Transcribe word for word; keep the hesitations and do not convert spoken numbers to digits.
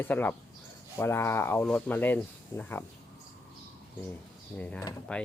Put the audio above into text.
สำหรับ เวลาเอารถมาเล่นนะครับ นี่นี่นะไป